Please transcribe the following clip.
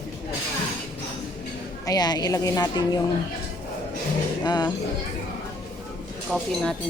Ayan, ilagay natin yung coffee natin.